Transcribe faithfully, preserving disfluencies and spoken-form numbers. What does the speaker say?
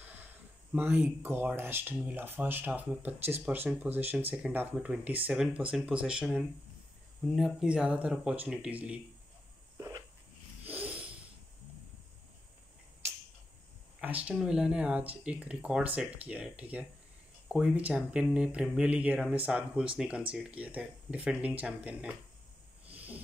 My God, Aston Villa first half में पच्चीस percent possession, second half में सत्ताईस percent possession and उनने अपनी ज़्यादातर अपॉर्चुनिटीज़ ली। एस्टन विला ने आज एक रिकॉर्ड सेट किया है, ठीक है। कोई भी चैंपियन ने premier league era में सात गोल्स नहीं कंसीड किए थे, डिफेंडिंग चैंपियन ने।